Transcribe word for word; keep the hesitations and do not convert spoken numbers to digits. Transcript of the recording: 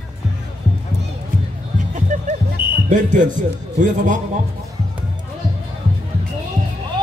Bên tuyển Phú Yên phát bóng.